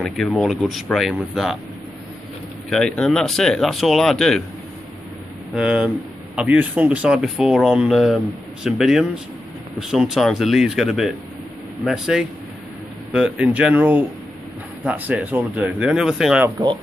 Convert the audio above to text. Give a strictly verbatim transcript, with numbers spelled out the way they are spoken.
Going to give them all a good spraying with that. Okay, and then that's it. That's all I do. Um, I've used fungicide before on um, Cymbidiums, because sometimes the leaves get a bit messy, but in general, that's it. That's all I do. The only other thing I have got